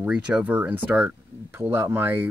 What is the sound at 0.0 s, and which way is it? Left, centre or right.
Speech, centre.